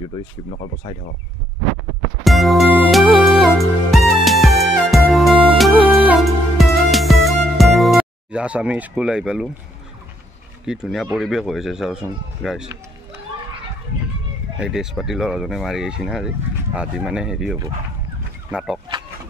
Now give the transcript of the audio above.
ভিডিঅ'টো স্কিপ নকৰিব, চাই থাকক। জাষ্ট আমি স্কুল আহি পালোঁ। কি ধুনীয়া পৰিৱেশ হৈছে চাওচোন গাইছ। সেই ড্ৰেছ পাতি ল'ৰাজনে মাৰি আহিছে না আজি। আজি মানে হেৰি হ'ব, নাটক।